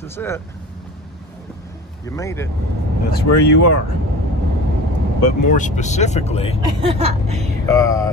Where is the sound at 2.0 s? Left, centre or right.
Centre.